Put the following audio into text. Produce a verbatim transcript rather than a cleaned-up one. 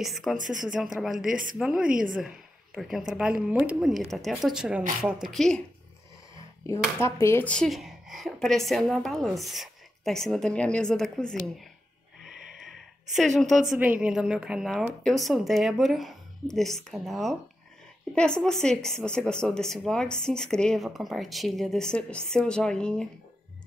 Quando vocês fizerem um trabalho desse, valoriza, porque é um trabalho muito bonito. Até eu tô tirando foto aqui e o tapete aparecendo na balança, tá em cima da minha mesa da cozinha. Sejam todos bem-vindos ao meu canal. Eu sou Débora, desse canal. E peço a você que, se você gostou desse vlog, se inscreva, compartilha, dê seu, seu joinha.